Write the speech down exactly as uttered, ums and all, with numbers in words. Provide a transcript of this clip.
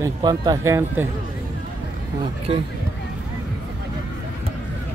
Cuánta gente aquí.